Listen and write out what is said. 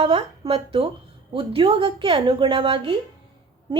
ಮತ್ತು ಉದ್ಯೋಗಕ್ಕೆ ಅನುಗುಣವಾಗಿ.